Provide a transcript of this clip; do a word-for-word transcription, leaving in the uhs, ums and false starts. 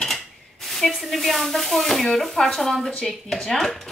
Hepsini bir anda koymuyorum. Parçalandıkça ekleyeceğim.